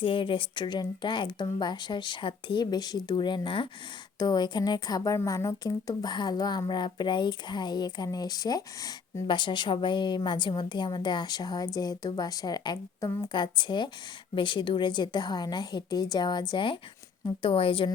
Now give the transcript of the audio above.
এই রেস্টুরেন্টটা একদম বাসার সাথেই, বেশি দূরে না। তো এখানের খাবার মানও কিন্তু ভালো, আমরা প্রায়ই খাই এখানে এসে। বাসার সবাই মাঝে মধ্যে আমাদের আসা হয়, যেহেতু বাসার একদম কাছে, বেশি দূরে যেতে হয় না, হেঁটেই যাওয়া যায়। তো এই জন্য।